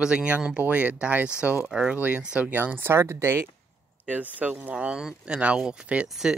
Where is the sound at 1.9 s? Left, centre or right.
Centre; by 3.4 s right.